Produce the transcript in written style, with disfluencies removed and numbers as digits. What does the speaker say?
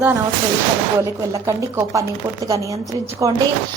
అనవసర విషయాల జోలికి వెళ్ళకండి. కోపాన్ని పూర్తిగా నియంత్రించుకోండి.